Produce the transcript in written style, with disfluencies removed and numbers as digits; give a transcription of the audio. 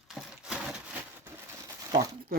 Так.